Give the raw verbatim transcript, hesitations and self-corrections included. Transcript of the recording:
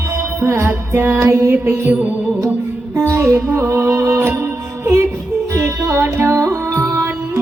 ฝากใจไปอยู่ใต้หมอนให้พี่ก่อนนอน